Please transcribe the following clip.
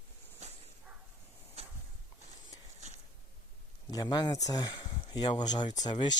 Для мене це, я вважаю, це вище.